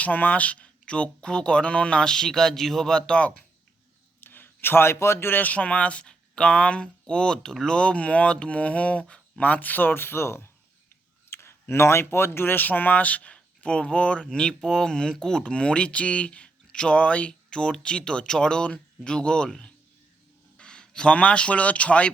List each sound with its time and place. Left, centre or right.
0.0 s speech: left; by 3.2 s centre
4.2 s a man's voice: left
5.4 s speech: left
20.6 s speech: centre